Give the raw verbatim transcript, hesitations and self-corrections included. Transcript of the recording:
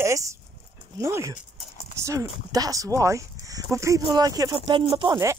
This? No. So that's why. Will people like it for bend my bonnet?